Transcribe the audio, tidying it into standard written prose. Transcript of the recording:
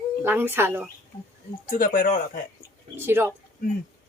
ล้างชาโล 这个白肉了拍。 ชิรอบ อืม。